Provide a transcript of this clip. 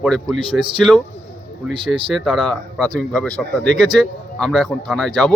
পরে পুলিশ এসেছিল, পুলিশে এসে তারা প্রাথমিকভাবে সবটা দেখেছে। আমরা এখন থানায় যাব।